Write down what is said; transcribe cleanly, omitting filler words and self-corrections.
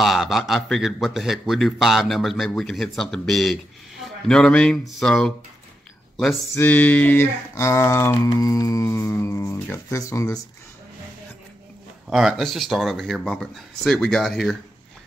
Five. I figured, what the heck, we'll do five numbers. Maybe we can hit something big. You know what I mean? So let's see. Got this one, this. All right, let's just start over here, bump it. See what we got here.